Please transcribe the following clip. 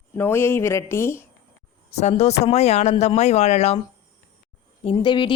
நோயை விரட்டி சந்தோஷமாய் ஆனந்தமாய் வாழலாம். இந்த வீடியோ.